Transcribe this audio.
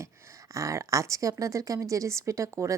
আর আজকে আপনাদেরকে আমি যে রেসিপিটা করে